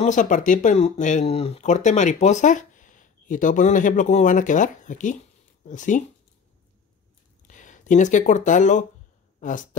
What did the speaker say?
Vamos a partir en corte mariposa. Y te voy a poner un ejemplo cómo van a quedar. Aquí, así. Tienes que cortarlo hasta